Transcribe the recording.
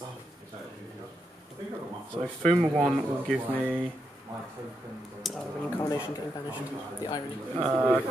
So Fuma 1 will give me... Oh, reincarnation getting banished. The irony.